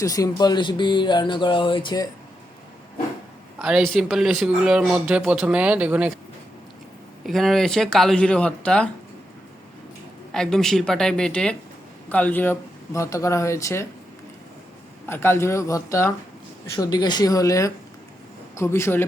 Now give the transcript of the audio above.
Simple recipe রান্না করা হয়েছে। আর এই সিম্পল রেসিপিগুলোর মধ্যে প্রথমে দেখুন এখানে রয়েছে কালো জিরে ভর্তা, একদম শিলপাটায় বেটে কালো জিরে ভর্তা করা হয়েছে। আর কালো জিরে ভর্তা সর্দি কাশি হলে খুবই শরীরে।